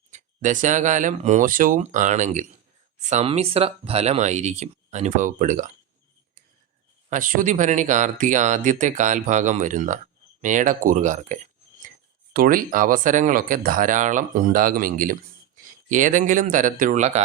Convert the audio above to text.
ദശാകാലം മോശവും ആണെങ്കിൽ സമ്മിശ്ര ഫലമായിരിക്കും അനുഭവപ്പെടുക. അശ്വതി ഭരണി കാർത്തിക ആദ്യത്തെ കാൽഭാഗം വരുന്ന മേടക്കൂറുകാർക്ക് തൊഴിൽ അവസരങ്ങളൊക്കെ ധാരാളം ഉണ്ടാകുമെങ്കിലും ഏതെങ്കിലും തരത്തിലുള്ള